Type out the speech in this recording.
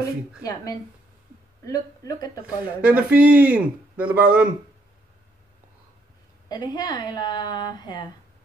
Fin. Ja, men look at the color. Den er fin! Den er bare øm. Er det her eller her?